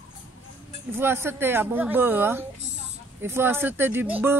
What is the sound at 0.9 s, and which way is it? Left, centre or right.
Speech, centre.